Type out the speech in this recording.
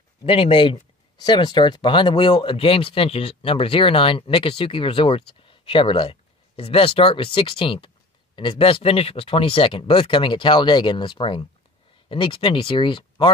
Then he made 7 starts behind the wheel of James Finch's number 09 Miccosukee Resorts Chevrolet. His best start was 16th, and his best finish was 22nd, both coming at Talladega in the spring. In the Xfinity Series,